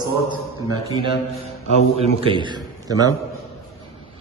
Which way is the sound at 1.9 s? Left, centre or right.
Centre.